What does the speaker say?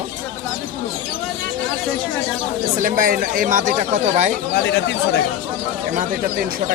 সেলিম ভাই, এই মাদিটা কত ভাই? মাদিটা 300 টাকা। এই মাদিটা 300 টাকা।